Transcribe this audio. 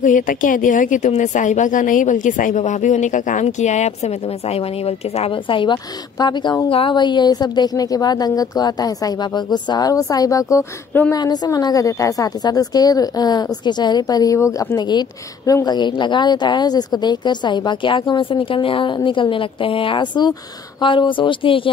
को ये तक कह दिया है कि तुमने साहिबा का नहीं बल्कि साहिबा भाभी होने का काम किया है, अब से मैं तुम्हें साहिबा नहीं बल्कि साहिबा भाभी कहूँगा। वही ये सब देखने के बाद अंगद को आता है साहिबा पर गुस्सा और वो साहिबा को रूम में आने से मना कर देता है। साथ ही साथ उसके चेहरे पर ही वो अपने रूम का गेट लगा देता है, जिसको देखकर साहिबा की आंखों में से निकलने लगते हैं आंसू और वो सोचती है कि।